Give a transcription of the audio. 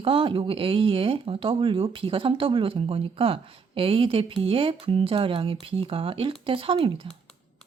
여기 A에 W, B가 3W가 된 거니까 A 대 B의 분자량의 B가 1대 3입니다.